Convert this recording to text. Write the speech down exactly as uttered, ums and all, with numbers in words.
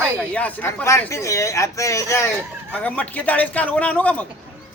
आहे का? या असली आणि पार्टी आता हे जे आहे. अगं, मटकी डाळीच कालवून आणू का मग?